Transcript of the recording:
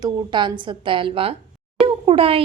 ಊಟ ಅನಿಸುತ್ತೆ ಅಲ್ವಾ? ನೀವು ಕೂಡ.